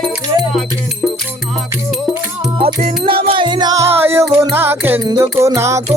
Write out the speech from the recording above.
నాకెందుకు నాకు? భిన్నమైన ఆయువు నాకెందుకు నాకు?